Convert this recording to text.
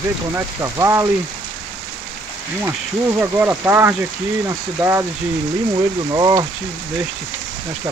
Conecta Vale. Uma chuva agora à tarde aqui na cidade de Limoeiro do Norte, nesta